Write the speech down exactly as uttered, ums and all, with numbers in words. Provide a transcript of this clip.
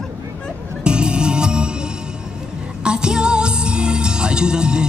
Adiós. Ayúdame.